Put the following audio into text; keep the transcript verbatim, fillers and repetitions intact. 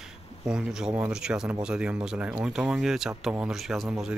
O'ng tomon ruchkasini bosadigan bo'lsalar o'ng tomonga, chap tomon ruchkasini bosadigan.